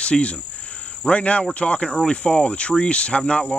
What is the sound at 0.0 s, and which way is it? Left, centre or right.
Cricket, left.